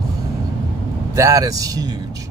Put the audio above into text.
That is huge.